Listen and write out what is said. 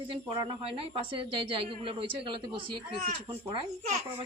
দিন পড়ানো হয় না, পাশে যে জায়গাগুলো রয়েছে ওগুলোতে বসিয়ে কিছুক্ষণ পড়াই, তারপর আবার।